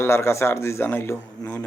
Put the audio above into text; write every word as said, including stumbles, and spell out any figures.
আল্লাহর কাছে আর্জি জানাইলো।